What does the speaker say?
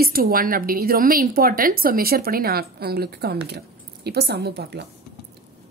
1 அப்படின்னு. இது ரொம்ப important. So measure பண்ணி நான் உங்களுக்கு காமிக்கிறேன். இப்போ சம்மு பார்க்கலாம்.